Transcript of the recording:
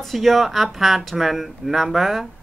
What's your apartment number?